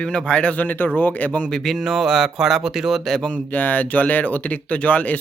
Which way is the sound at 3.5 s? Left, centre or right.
Left.